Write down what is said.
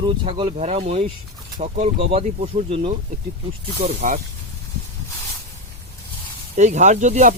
গরু, ছাগল, ভেড়া, মহিষ সকল গবাদি পশুর জন্য একটি পুষ্টিকর ঘাস। এই ঘাস যদি আপনি